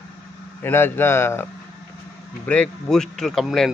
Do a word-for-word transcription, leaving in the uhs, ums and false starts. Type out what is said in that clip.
என்னாச்சுன்னா break booster complaint.